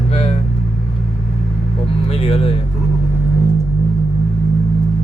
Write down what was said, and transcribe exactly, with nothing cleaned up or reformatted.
เออ ผมไม่เหลือเลยอะ